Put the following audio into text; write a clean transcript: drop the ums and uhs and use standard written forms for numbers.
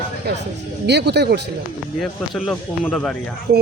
আচ্ছা, বিয়ে কোথায় করছিল? বিয়ে করছিল কুমড়োবাড়িয়া।